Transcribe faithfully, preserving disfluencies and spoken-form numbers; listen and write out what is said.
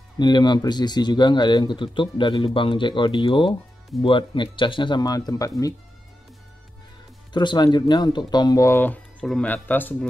Ini lumayan presisi juga, nggak ada yang ketutup dari lubang jack audio buat ngecasnya sama tempat mic. Terus selanjutnya untuk tombol volume atas.